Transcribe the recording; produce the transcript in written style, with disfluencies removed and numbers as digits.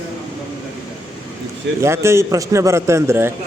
ಯಾಕೆ ಈ ಪ್ರಶ್ನೆ ಬರುತ್ತೆ ಅಂದರೆ.